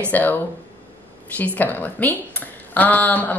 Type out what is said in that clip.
So she's coming with me. I'm